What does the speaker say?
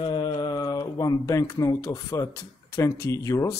One banknote of 20 euros.